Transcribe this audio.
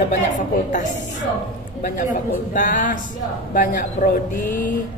Banyak fakultas, banyak prodi.